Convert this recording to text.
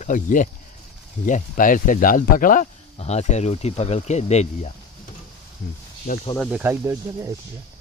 ये पैर से दाल पकड़ा, हाथ से रोटी पकड़ के ले लिया। मैं थोड़ा दिखाई दे जरा एक मिनट।